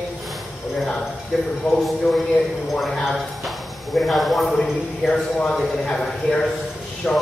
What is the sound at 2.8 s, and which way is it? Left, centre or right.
Speech, centre.